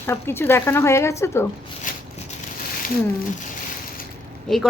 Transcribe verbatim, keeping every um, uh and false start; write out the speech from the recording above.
সব কিছু দেখানো হয়ে গেছে তো? হুম, এই।